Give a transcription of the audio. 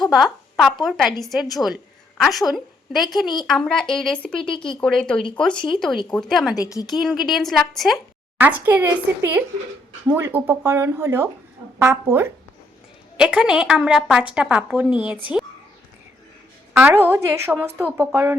অথবা পাঁপড় প্যাডিসের ঝোল। আসুন দেখে নিই আমরা এই রেসিপিটি কি করে তৈরি করছি, তৈরি করতে আমাদের কি কি ইনগ্রিডিয়েন্টস লাগছে। আজকের রেসিপির মূল উপকরণ হলো পাঁপড়। এখানে আমরা 5টা পাঁপড় নিয়েছি। আরও যে সমস্ত উপকরণ